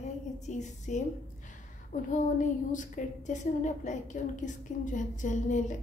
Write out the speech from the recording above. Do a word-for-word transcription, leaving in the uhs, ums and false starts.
ये चीज़ सेम उन्होंने यूज़ कर, जैसे उन्होंने अप्लाई किया उनकी स्किन जो है जलने लगी।